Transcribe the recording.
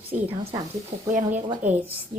34 ทั้ง 36 ก็ยังเรียกว่า S